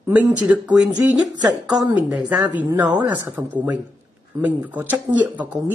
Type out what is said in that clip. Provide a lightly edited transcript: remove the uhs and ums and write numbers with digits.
Mình chỉ được quyền duy nhất dạy con mình đẻ ra vì nó là sản phẩm của mình. Mình có trách nhiệm và có nghĩa.